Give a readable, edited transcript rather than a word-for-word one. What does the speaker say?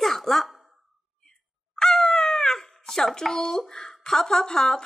倒了。啊！小猪跑跑跑。